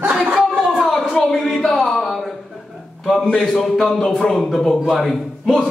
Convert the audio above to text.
E comme faccio 'o militare? Pe' me soltanto 'o fronte pò guarì. Musica.